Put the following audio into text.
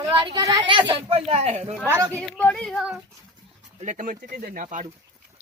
એ સરપંચ આયા હેડો. મારો એટલે તમે કેટલી દર ના પાડું?